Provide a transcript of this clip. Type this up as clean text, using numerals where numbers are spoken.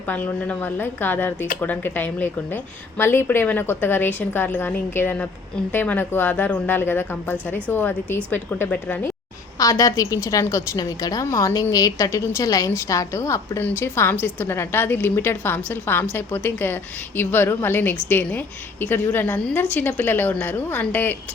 పనులు ఉండడం వల్ల ఇంకా ఆధార్ తీసుకోవడానికి టైం లేకుండే. మళ్ళీ ఇప్పుడు ఏమైనా కొత్తగా రేషన్ కార్డులు కానీ ఇంకేదైనా ఉంటే మనకు ఆధార్ ఉండాలి కదా కంపల్సరీ. సో అది తీసి పెట్టుకుంటే బెటర్ అని ఆధార్ తీపించడానికి వచ్చినాం. ఇక్కడ మార్నింగ్ 8:30 నుంచే లైన్ స్టార్ట్. అప్పటి నుంచి ఫామ్స్ ఇస్తున్నారట. అది limited forms. Forms అయిపోతే ఇంకా ఇవ్వరు, మళ్ళీ నెక్స్ట్ డేనే. ఇక్కడ చూడండి, అందరు చిన్నపిల్లలే ఉన్నారు. అంటే.